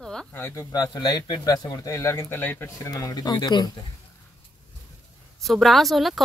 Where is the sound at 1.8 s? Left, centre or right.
Left.